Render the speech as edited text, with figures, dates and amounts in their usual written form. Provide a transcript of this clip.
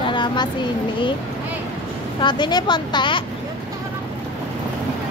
Lama sini. Rotine pontek.